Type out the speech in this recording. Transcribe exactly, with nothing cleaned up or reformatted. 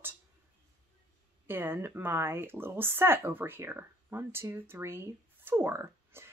In my little set over here. One, two, three, four.